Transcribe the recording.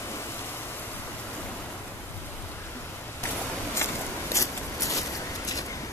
(no speech)